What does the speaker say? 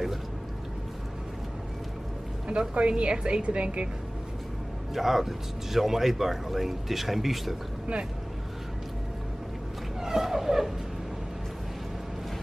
En dat kan je niet echt eten, denk ik. Ja, het is allemaal eetbaar, alleen het is geen biefstuk. Nee.